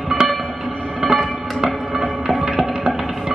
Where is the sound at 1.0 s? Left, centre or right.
Centre.